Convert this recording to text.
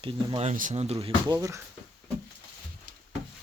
Піднімаємося на другий поверх.